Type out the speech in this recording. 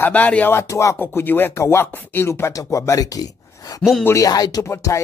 Habari ya watu wako kujiweka wakfu ili upate kuwabariki. Mungu liye hai, tupo tayari.